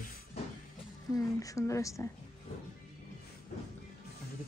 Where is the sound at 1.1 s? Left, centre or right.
Centre.